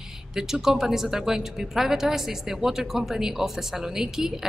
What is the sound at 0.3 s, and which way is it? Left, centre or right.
Speech, centre.